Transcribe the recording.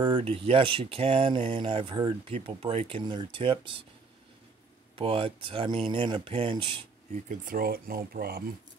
Heard yes you can, and I've heard people breaking their tips, but I mean, in a pinch you could throw it no problem.